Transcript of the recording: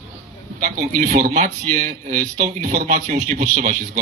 Taką informację, z tą informacją już nie potrzeba się zgłaszać.